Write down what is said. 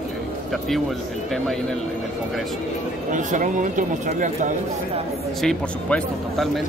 Equitativo el tema ahí en el Congreso. ¿Será un momento de mostrar lealtades? Sí, por supuesto, totalmente.